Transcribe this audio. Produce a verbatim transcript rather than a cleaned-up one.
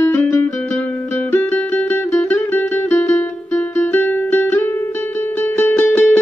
(no speech)